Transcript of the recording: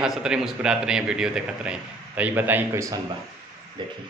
हंसत रही, मुस्कुरात रही, वीडियो देखत रही। तो ये बताई कैसन बा देखी।